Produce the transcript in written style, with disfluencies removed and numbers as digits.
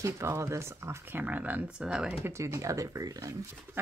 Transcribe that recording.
Keep all of this off camera then, so that way I could do the other version.